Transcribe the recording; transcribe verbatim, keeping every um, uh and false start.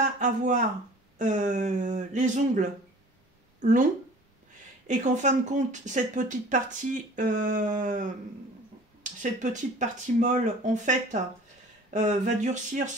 Avoir euh, les ongles longs et qu'en fin de compte, cette petite partie, euh, cette petite partie molle, en fait, euh, va durcir.